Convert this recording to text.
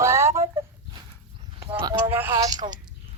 What?